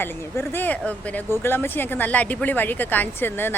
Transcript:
അലഞ്ഞ് വെറുതെ പിന്നെ ഗൂഗിൾ അമ്മച്ചി ഞങ്ങൾക്ക് നല്ല അടിപൊളി വഴിയൊക്കെ കാണിച്ചു തന്ന്.